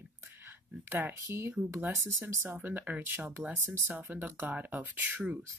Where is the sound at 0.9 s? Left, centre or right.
Right.